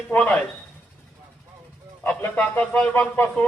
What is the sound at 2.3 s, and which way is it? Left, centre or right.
Speech, centre.